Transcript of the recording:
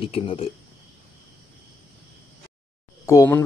ഇരിക്കുന്നത്. കോമൺ.